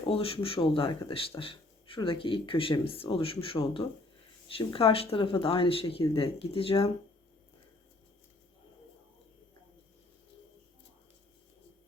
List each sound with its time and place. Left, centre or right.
0.0 s speech: left